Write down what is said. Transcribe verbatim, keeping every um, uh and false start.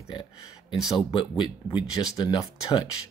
That. And so, but with, with just enough touch.